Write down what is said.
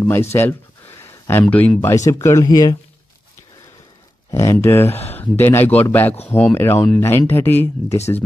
Myself, I'm doing bicep curl here, and then I got back home around 9:30. This is